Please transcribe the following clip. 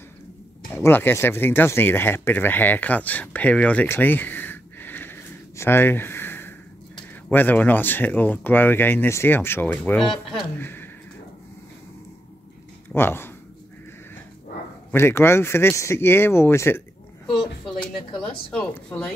Well, I guess everything does need a bit of a haircut periodically. So, whether or not it will grow again this year, I'm sure it will. Well, will it grow for this year, or is it... Hopefully, Nicholas, hopefully.